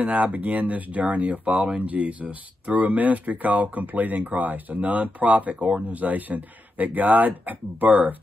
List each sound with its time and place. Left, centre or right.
0.0 s speech: right